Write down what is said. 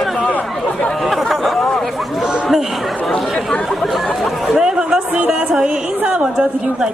네. 네, 반갑습니다. 저희 인사 먼저 드리고 갈게요.